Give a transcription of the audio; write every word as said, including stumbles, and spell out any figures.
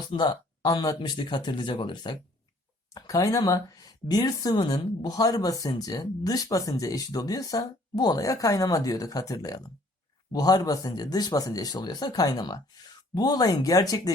Konusunda anlatmıştık hatırlayacak olursak. Kaynama, bir sıvının buhar basıncı dış basınca eşit oluyorsa bu olaya kaynama diyorduk, hatırlayalım. Buhar basıncı dış basınca eşit oluyorsa kaynama. Bu olayın gerçekleştiği